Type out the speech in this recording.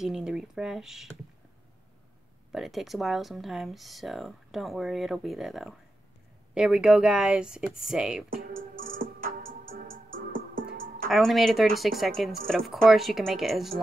You need to refresh, but it takes a while sometimes, so don't worry, it'll be there though. There we go, guys, it's saved. I only made it 36 seconds, but of course you can make it as